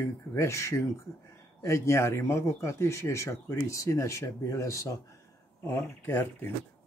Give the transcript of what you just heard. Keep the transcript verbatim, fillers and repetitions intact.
Vessünk egynyári magokat is, és akkor így színesebbé lesz a, a kertünk.